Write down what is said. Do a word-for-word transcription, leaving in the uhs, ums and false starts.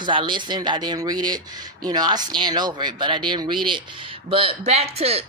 I listened, I didn't read it. You know, I scanned over it, but I didn't read it. But back to